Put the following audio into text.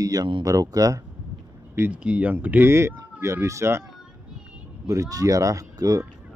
Yang barokah, rezeki yang gede, biar bisa berziarah ke